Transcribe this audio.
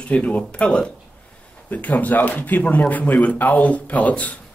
Into a pellet that comes out. People are more familiar with owl pellets.